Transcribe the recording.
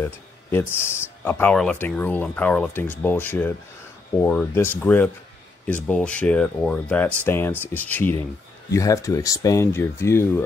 It's a powerlifting rule and powerlifting's bullshit, or this grip is bullshit, or that stance is cheating. You have to expand your view.